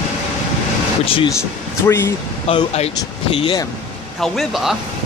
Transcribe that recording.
Which is 3:08 p.m. However,